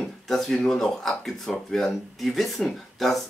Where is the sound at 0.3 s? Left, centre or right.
Centre.